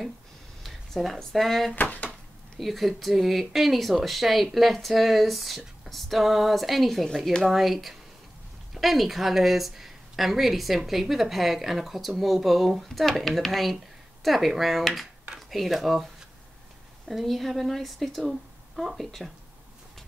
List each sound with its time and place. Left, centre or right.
0.7 s speech: centre
1.8 s speech: left
2.6 s speech: centre
17.1 s speech: centre